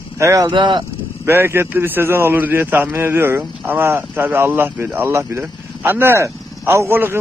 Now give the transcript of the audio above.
Herhalde bereketli bir sezon olur diye tahmin ediyorum. Ama tabi Allah bilir, Allah bilir. Anne, alkolü.